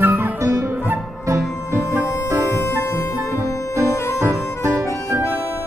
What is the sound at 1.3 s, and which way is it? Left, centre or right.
Music, right.